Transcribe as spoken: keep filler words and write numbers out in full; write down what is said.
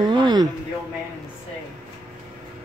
Reminded him of the old man in the sea.